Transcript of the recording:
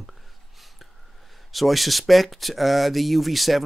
So I suspect the UV7